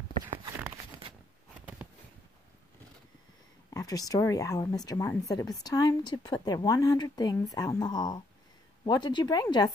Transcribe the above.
After story hour, Mr. Martin said it was time to put their 100 things out in the hall. What did you bring, Jessica?